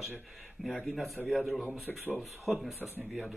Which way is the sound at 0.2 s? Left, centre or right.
Centre.